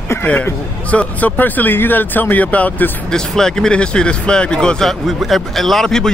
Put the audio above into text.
Yeah. So personally, you got to tell me about this flag. Give me the history of this flag, because a lot of people